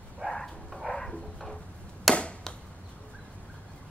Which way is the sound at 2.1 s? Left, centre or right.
Centre.